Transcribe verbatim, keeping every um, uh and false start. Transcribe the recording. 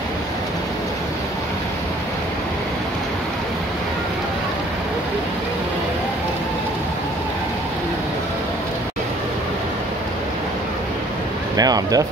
Now I'm definitely